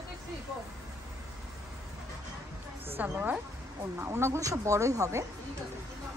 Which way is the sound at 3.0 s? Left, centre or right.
Centre.